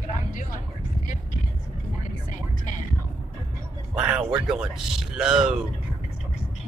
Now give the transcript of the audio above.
But I'm doing 50 and it's saying 10. Wow, we're going slow.